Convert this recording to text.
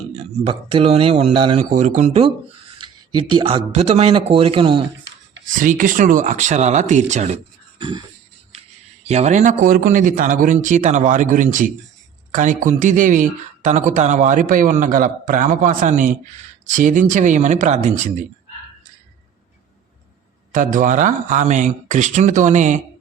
భక్తిలోనే ఉండాలని కోరుకుంటూ ఇట్టి అద్భుతమైన కోరికను శ్రీకృష్ణుడు అక్షరాలా తీర్చాడు. ఎవరైనా కోరుకునేది తన గురించి, తన వారి గురించి. కానీ కుంతీదేవి తనకు తన వారిపై ఉన్న గల ప్రేమపాశాన్ని ఛేదించవేయమని ప్రార్థించింది. తద్వారా ఆమె కృష్ణునితోనే.